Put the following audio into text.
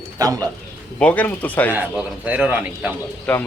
টামলার। বগের মতো সাইজ। হ্যাঁ, বগের মতো, এরও রানিং টামলার।